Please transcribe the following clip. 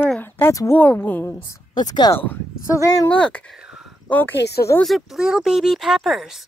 That's war wounds. Let's go. So then look. Okay, so those are little baby peppers.